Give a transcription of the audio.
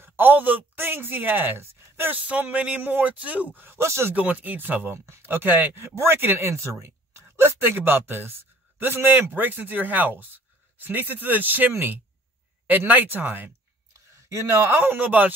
All the things he has. There's so many more too. Let's just go into each of them, okay? Breaking and entering. Let's think about this. This man breaks into your house, sneaks into the chimney at nighttime. You know, I don't know about